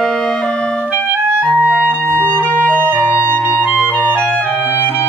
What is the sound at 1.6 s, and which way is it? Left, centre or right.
Clarinet, right.